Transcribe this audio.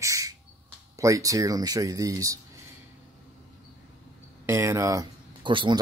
Plates here. Let me show you these. And of course, the ones